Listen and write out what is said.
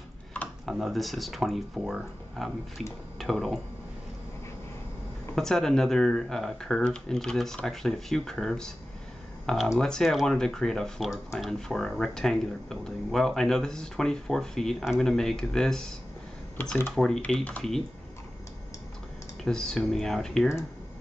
Now this is 24 feet total. Let's add another curve into this, actually a few curves. Let's say I wanted to create a floor plan for a rectangular building. Well, I know this is 24 feet. I'm going to make this, let's say 48 feet. Just zooming out here.